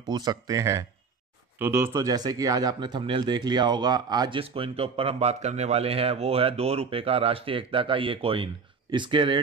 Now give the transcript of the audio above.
पूछ सकते हैं। तो दोस्तों, जैसे कि आज आपने थंबनेल देख लिया होगा, आज जिस कॉइन के ऊपर हम बात करने वाले हैं वो है 2 रुपए का राष्ट्रीय एकता का ये कॉइन। इसके रेट।